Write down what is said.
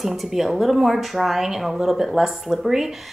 Seem to be a little more drying and a little bit less slippery.